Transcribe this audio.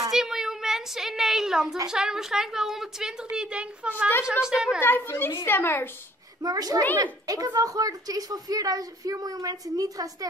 10 miljoen mensen in Nederland. Er zijn er waarschijnlijk wel 120 die denken van waarom zou ik stemmen? De Partij van Niet-stemmers. Maar waarschijnlijk, ik heb wel gehoord dat er iets van 4 miljoen mensen niet gaan stemmen.